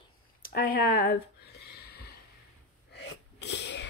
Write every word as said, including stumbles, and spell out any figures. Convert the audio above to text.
I have.